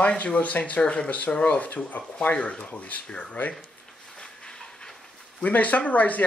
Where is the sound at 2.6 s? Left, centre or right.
Left.